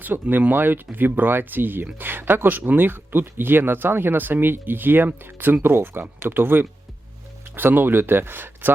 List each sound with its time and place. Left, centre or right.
0.0 s speech: right